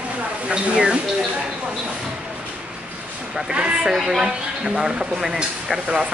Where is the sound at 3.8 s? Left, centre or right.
Centre.